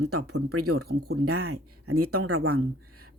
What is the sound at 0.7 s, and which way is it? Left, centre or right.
Speech, right.